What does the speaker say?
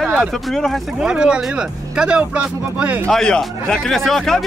Viado, seu primeiro racha você ganhou. Adrenalina. Cadê o próximo concorrente? Aí, ó, já cresceu a cabeça.